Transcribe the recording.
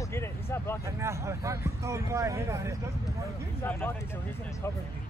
Get it. He's not blocking. Before I hit it. He's not blocking, so he's gonna cover you.